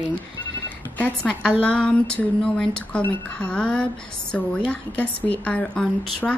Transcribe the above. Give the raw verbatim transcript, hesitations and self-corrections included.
That's my alarm to know when to call my cab. So yeah, I guess we are on track.